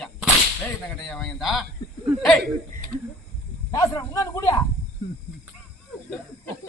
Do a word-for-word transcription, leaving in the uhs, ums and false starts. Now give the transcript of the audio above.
ஏய், தங்கட்டையா வாங்கிந்தா. ஏய். பேசுறேன், இன்னொன்னு கூடியா.